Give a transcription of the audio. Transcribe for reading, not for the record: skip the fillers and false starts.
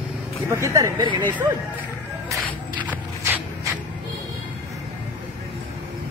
Ipakita rin, ber, nga naisod.